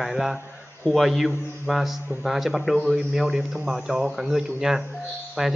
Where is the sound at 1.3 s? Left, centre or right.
Left.